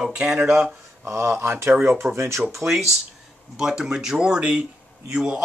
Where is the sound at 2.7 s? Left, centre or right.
Centre.